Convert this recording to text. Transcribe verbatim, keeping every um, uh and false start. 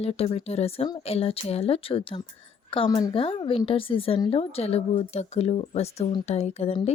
Tomato రసం ఎలా చేయాలో చూద్దాం. కామన్గా వింటర్ సీజన్లో జలుబు, దగ్గులు వస్తూ ఉంటాయి కదండి.